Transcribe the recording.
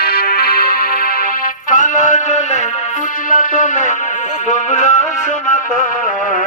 কালো জলে কুচলা তোলে ডুবলো সোনা।